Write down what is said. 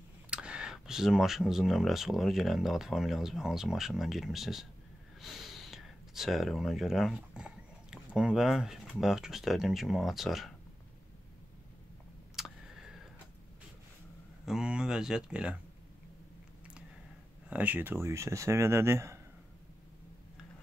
Bu sizin maşınınızın nömrəsi olur. Gələndə ad, familiyanız və hansı maşından girmisiniz içəri ona görə. Bunu və bayaq göstərdiyim kimi açar. Ümumi vəziyyət belə. Hər şey çox yüksək səviyyədədir.